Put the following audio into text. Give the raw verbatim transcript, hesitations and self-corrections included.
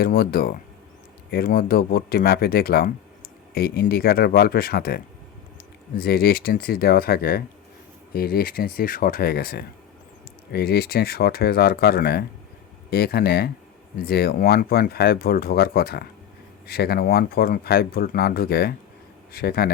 এর মধ্যেও এর মধ্যেও বোর্ডটি ম্যাপে দেখলাম এই ইন্ডিকেটর বাল্বের সাথে যে রেজিস্ট্যান্সি দেওয়া থাকে, এই রেজিস্ট্যান্সি শর্ট হয়ে গেছে। এই রেজিস্ট্যান্স শর্ট হয়ে যাওয়ার কারণে এখানে যে one point five volt ঢোকার কথা, সেখানে one point five volt না ঢুকে সেখানে।